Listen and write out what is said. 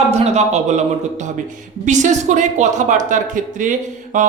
সাবধানতা অবলম্বন করতে হবে। বিশেষ করে কথাবার্তার ক্ষেত্রে।